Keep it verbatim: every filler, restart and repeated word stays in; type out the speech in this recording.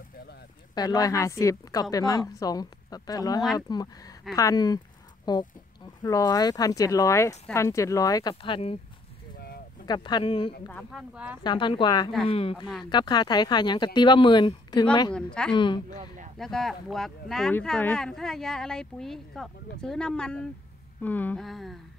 แปดร้อยห้าสิบกับเป็นมันสองแปดร้อยห้า พันหกร้อยพันเจ็ดร้อยพันเจ็ดร้อยกับพันกับพัน สามพันกว่า สามพันกว่า จ้ะ อืม ประมาณ กับค่าไถค่าหยังกตีว่าหมื่นถึงไหม ว่าหมื่นค่ะ อืม แล้วก็บวกน้ำ ปุ๋ยไป ค่าบ้านค่ายาอะไรปุ๋ยก็ซื้อน้ำมัน อืม อ่า